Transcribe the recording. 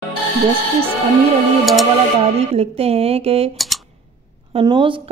Justice अमीर अली बहवाला तारीख लिखते हैं कि हनोज़।